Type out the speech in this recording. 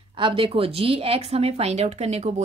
अब देखो जी एक्स हमें फाइंड आउट करने को।